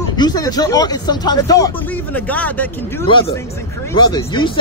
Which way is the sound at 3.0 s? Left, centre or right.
Centre.